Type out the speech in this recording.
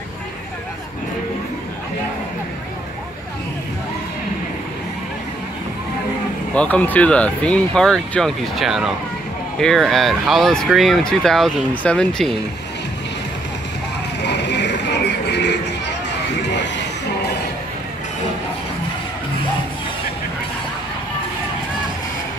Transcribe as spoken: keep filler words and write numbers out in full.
Welcome to the Theme Park Junkies channel here at Howl-O-Scream two thousand seventeen.